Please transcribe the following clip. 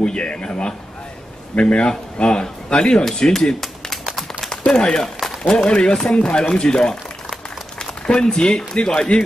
會贏嘅，係嘛？明唔明啊？啊！但係呢場選戰都係啊！我哋個心態諗住就話，君子呢個係呢。